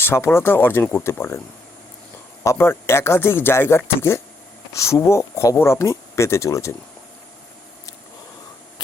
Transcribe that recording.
সফলতা অর্জন করতে পারেন। আপনার একাধিক জায়গার থেকে শুভ খবর আপনি পেতে চলেছেন।